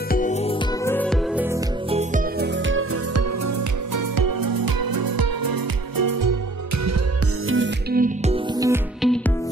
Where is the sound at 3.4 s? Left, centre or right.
Right.